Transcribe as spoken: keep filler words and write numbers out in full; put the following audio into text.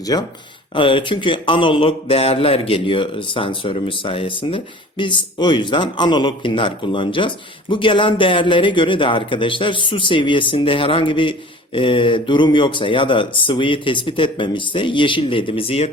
Çünkü analog değerler geliyor sensörümüz sayesinde. Biz o yüzden analog pinler kullanacağız. Bu gelen değerlere göre de arkadaşlar, su seviyesinde herhangi bir e, durum yoksa ya da sıvıyı tespit etmemişse yeşil ledimizi.